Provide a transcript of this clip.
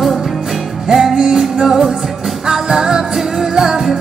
And he knows I love to love him.